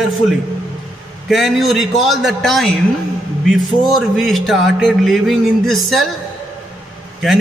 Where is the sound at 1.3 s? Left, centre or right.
Centre.